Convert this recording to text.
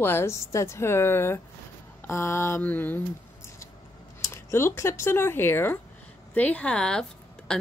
Was that her little clips in her hair, they have